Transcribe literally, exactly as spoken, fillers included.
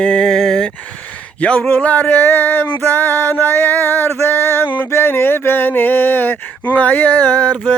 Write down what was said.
Yavrularımdan ayırdın beni, beni ayırdın.